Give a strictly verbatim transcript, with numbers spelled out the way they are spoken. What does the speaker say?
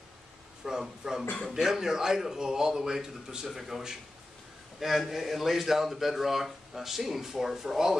From, from, from damn near Idaho all the way to the Pacific Ocean. And, and, and lays down the bedrock uh, scene for, for all